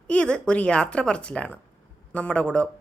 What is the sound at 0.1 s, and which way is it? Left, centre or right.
A woman's voice, centre.